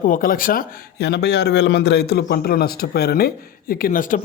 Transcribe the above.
1,86,000 మంది రైతులు పంటలు నష్టపోయారని, ఇక.